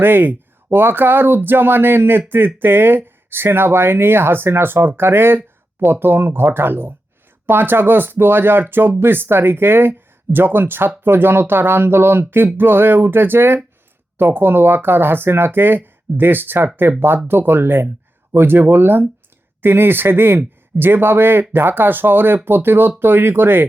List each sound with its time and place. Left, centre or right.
0.0 s speech: right